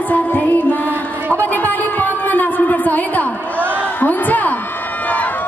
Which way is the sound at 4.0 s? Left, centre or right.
Left.